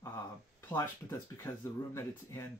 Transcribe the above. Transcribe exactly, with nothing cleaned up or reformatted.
uh, plush, but that's because the room that it's in